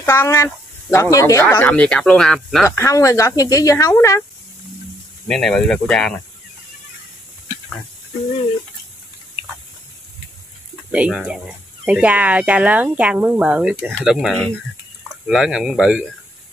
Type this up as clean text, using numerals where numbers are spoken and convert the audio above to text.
Con anh gọt như kiểu gọt cầm gì cặp luôn hả? Đó. Không rồi gọt như kiểu dưa hấu đó. Miếng này bự là của cha nè. Thì cha lớn cha ăn miếng bự. Đúng mà. Lớn ăn miếng bự.